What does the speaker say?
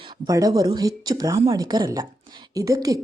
ಬಡವರು ಹೆಚ್ಚು ಪ್ರಾಮಾಣಿಕರಲ್ಲ. ಇದಕ್ಕೆ.